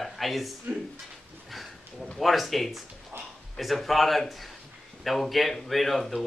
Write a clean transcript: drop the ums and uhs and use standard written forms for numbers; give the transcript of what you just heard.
I just Waterskates is a product that will get rid of the